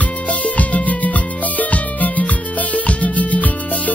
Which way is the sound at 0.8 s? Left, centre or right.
Left.